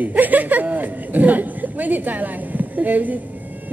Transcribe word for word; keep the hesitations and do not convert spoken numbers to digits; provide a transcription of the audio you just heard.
เต้ย ไม่ติดใจอะไร เอ บี ซี.